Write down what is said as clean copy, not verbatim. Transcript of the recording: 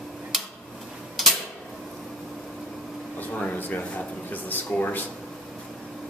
I was wondering what was going to happen because of the scores.